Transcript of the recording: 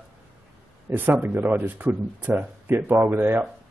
It's something that I just couldn't get by without.